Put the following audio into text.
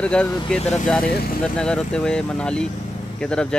घर के तरफ जा रहे हैं, सुंदरनगर होते हुए मनाली के तरफ।